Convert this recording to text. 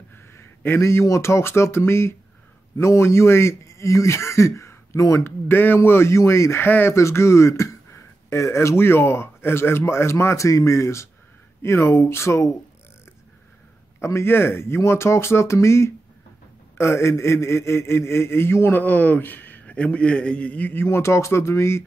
And then you want to talk stuff to me, knowing you ain't you knowing damn well you ain't half as good as we are, as my team is, you know. So, I mean, yeah, you want to talk stuff to me, and you want to talk stuff to me.